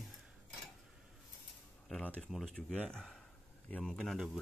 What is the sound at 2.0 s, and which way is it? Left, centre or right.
Speech, centre.